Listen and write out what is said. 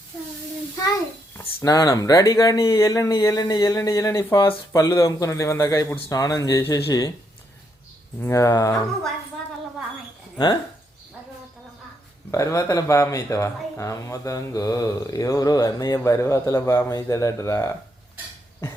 స్నానం రెడీ కానీ వెళ్ళండి వెళ్ళండి వెళ్ళండి వెళ్ళండి ఫాస్ట్. పళ్ళు తోముకున్నాడు ఇవందాక, ఇప్పుడు స్నానం చేసేసి ఇంకా ఆ? బరువాతల బామ అవుతావా? అమ్మ దొంగ, ఎవరు అన్నయ్య బరువాతల బామ అవుతాడటరా.